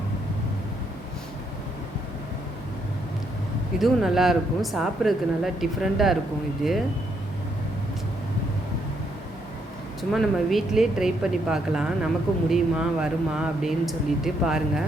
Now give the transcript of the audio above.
இதுவும் நல்லாயிருக்கும், சாப்பிட்றதுக்கு நல்லா டிஃப்ரெண்ட்டாக இருக்கும். இது சும்மா நம்ம வீட்டிலே ட்ரை பண்ணி பார்க்கலாம், நமக்கு முடியுமா வருமா அப்படின்னு சொல்லிட்டு பாருங்கள்.